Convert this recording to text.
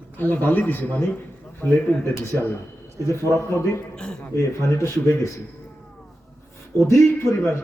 আল্লাহ ডালি দিছে, মানে প্লেট উল্টে দিছে আল্লাহ। এই যে ফোরাত নদীর এই পানিটা শুকিয়ে গেছে, অধিক পরিমাণ।